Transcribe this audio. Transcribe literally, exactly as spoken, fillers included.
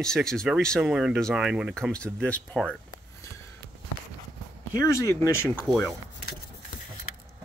Six is very similar in design when it comes to this part. Here's the ignition coil.